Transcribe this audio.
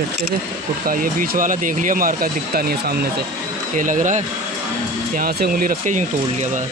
झटके से फुटका, ये बीच वाला देख लिया मार का दिखता नहीं है सामने से, ये लग रहा है यहाँ से उंगली रख के यूँ तोड़ लिया बस।